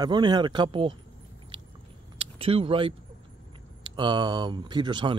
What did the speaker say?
I've only had a couple, two ripe Peter's Honey.